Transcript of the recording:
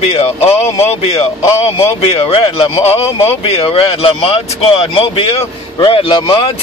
All Mobile, all Mobile, Rattler, all Mobile, Rattler, Mod Squad, Mobile, Rattler, Mod.